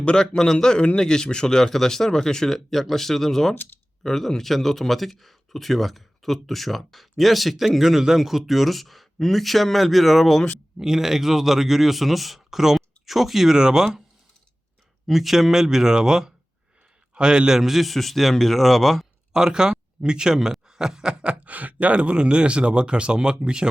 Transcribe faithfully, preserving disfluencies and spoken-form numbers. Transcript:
Bırakmanın da önüne geçmiş oluyor arkadaşlar. Bakın şöyle yaklaştırdığım zaman gördün mü? Kendi otomatik tutuyor bak. Tuttu şu an. Gerçekten gönülden kutluyoruz. Mükemmel bir araba olmuş. Yine egzozları görüyorsunuz. Krom. Çok iyi bir araba. Mükemmel bir araba. Hayallerimizi süsleyen bir araba. Arka mükemmel. Yani bunun neresine bakarsan bak mükemmel.